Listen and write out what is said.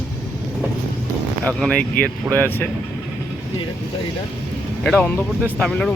এখন এই গেট পড়ে আছে। এটা অন্ধ্রপ্রদেশ তামিলনাড়ু।